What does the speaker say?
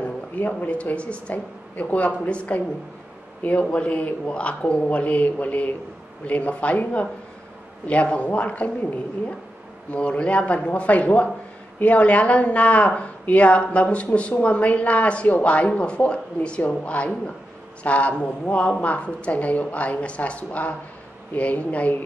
Ia ua le toe i ai se isi taimi. E toe atu i le isi taimi, ia ua le, ua atonu ua le mafai ona le avanoa, a o le taimi lenei, ia, maua loa le avanoa fai loa. Ia o le ala lena, ia ma musumusuga mai la si ou aiga foi, nisi o ou aiga. Sa muamua au mafuta i nai ou aiga Sa Su'a, e i ai nai.